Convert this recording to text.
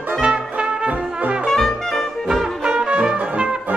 (no speech)